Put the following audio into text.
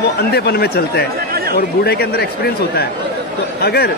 वो अंधेपन में चलते हैं और बूढ़े के अंदर एक्सपीरियंस होता है। तो अगर